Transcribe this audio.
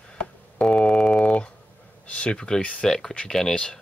or super glue thick, which again is